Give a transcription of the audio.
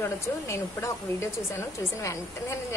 చూడొచ్చు. నేను ఇప్పుడు ఒక వీడియో చూశాను, చూసిన వెంటనే నేను